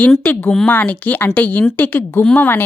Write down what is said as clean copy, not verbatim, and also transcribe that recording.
ఇంటి గుమ్మానికి అంటే ఇంటికి గుమ్మం.